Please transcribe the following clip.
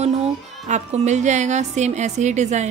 हो, आपको मिल जाएगा सेम ऐसे ही डिज़ाइन।